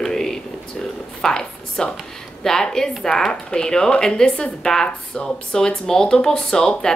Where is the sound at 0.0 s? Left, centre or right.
Centre.